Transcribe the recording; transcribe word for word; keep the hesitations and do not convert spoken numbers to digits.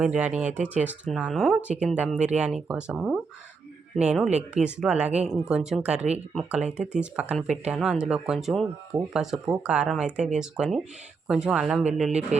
బిర్యానీ అయితే చేస్తున్నాను. చికెన్ దమ్ బిర్యానీ కోసము నేను లెగ్ పీసులు అలాగే ఇంకొంచెం కర్రీ ముక్కలు అయితే తీసి పక్కన పెట్టాను. అందులో కొంచెం ఉప్పు, పసుపు, కారం అయితే వేసుకొని కొంచెం అల్లం వెల్లుల్లి.